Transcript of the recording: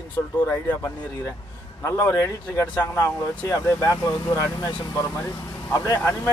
சொல்லிட்டு ஒரு ஐடியா பண்ணியிருக்கிறேன். நல்ல ஒரு எடிட்டர் கிடச்சாங்கன்னா அவங்கள வச்சு அப்படியே பேக்கில் வந்து ஒரு அனிமேஷன் போகிற மாதிரி அப்படியே.